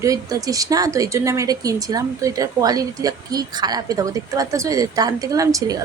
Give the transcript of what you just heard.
দিতেছিস না, তো এই জন্য আমি এটা কিনছিলাম। তো এটার কোয়ালিটিটা কী খারাপ, দেখো দেখতে পাচ্ছ, টানতে গেলাম ছিঁড়ে গেল।